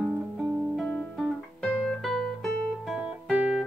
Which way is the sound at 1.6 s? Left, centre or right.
Centre.